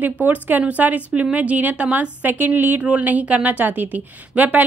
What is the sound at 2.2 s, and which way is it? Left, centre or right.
A woman's voice, right.